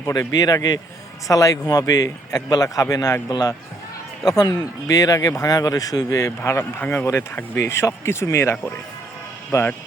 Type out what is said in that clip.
পরে বিয়ের আগে সালাই ঘুমাবে, একবেলা খাবে না একবেলা, তখন বিয়ের আগে ভাঙা ঘরে শুইবে, ভাঙা ঘরে থাকবে, সব কিছু মেয়েরা করে। বাট।